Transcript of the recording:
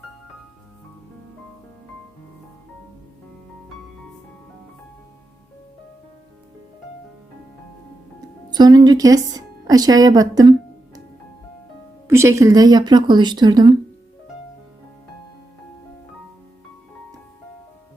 Sonuncu kez aşağıya battım. Bu şekilde yaprak oluşturdum.